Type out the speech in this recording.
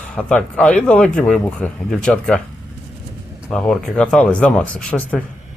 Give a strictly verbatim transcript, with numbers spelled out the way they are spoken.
А так, а і далекі вибухи. Дівчатка на горки катались, да, Максик, щось ти?